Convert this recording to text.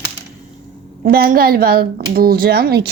Ben galiba bulacağım.